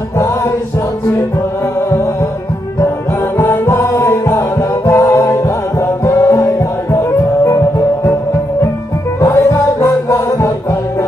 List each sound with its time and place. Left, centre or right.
3.3 s music: left
9.2 s music: left